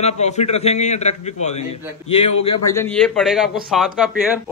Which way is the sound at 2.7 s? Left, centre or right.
Centre.